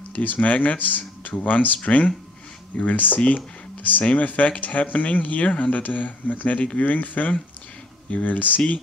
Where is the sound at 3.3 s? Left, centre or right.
Left.